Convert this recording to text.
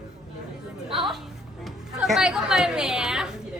เอ้าจะไปก็ไปแหม